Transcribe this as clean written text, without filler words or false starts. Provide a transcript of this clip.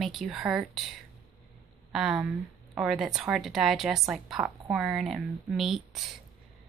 Make you hurt, or that's hard to digest, like popcorn and meat.